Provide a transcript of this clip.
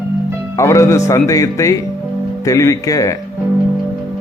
அவரது சந்தேகத்தை தெளிவிக்க.